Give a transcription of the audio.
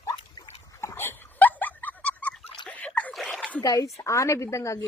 Guys, ಆನೆ ಬಿದ್ದಂಗಾಗಿ.